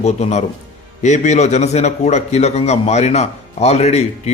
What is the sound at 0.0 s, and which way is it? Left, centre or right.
A man's voice, left.